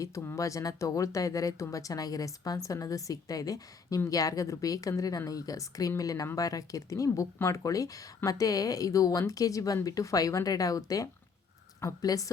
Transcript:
ತುಂಬ ಜನ ತೊಗೊಳ್ತಾ ಇದ್ದಾರೆ, ತುಂಬ ಚೆನ್ನಾಗಿ ರೆಸ್ಪಾನ್ಸ್ ಅನ್ನೋದು ಸಿಗ್ತಾ ಇದೆ. ನಿಮ್ಗೆ ಯಾರಿಗಾದ್ರೂ ಬೇಕಂದರೆ ನಾನು ಈಗ ಸ್ಕ್ರೀನ್ ಮೇಲೆ ನಂಬರ್ ಹಾಕಿರ್ತೀನಿ, ಬುಕ್ ಮಾಡ್ಕೊಳ್ಳಿ. ಮತ್ತು ಇದು 1 ಕೆಜಿ ಬಂದುಬಿಟ್ಟು 500 ಆಗುತ್ತೆ ಪ್ಲಸ್.